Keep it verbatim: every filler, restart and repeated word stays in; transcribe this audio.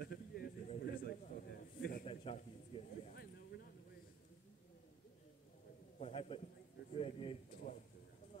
Yeah. We're just like, okay. Not that chalky, it's good, yeah. Fine though, we're not in the way. Play high foot. Good, dude. Play.